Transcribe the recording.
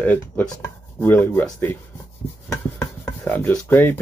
It looks really rusty. So I'm just scraping.